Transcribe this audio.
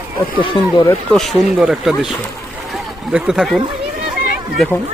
এত সুন্দর, এত সুন্দর একটা দৃশ্য, দেখতে থাকুন, দেখুন।